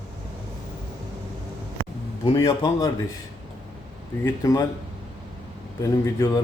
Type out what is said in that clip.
Bunu yapan kardeş büyük ihtimal benim videolarımı